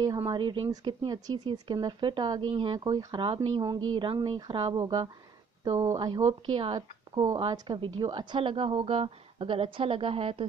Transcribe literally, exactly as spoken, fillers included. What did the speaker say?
हमारी रिंग्स कितनी अच्छी सी इसके अंदर फिट आ गई हैं, कोई ख़राब नहीं होंगी, रंग नहीं ख़राब होगा। तो I hope कि आपको आज का वीडियो अच्छा लगा होगा। अगर अच्छा लगा है तो।